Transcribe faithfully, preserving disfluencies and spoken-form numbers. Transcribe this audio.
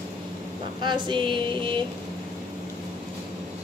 Makasih.